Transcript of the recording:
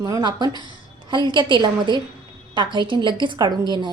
म्हणून आपण हलक्या तेलामध्ये टाकायची आणि लगेच काढून घेणार.